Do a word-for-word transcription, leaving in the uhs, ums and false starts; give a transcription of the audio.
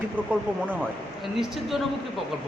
প্রকল্প মনে হয়? নিশ্চিত জনমুখী প্রকল্প।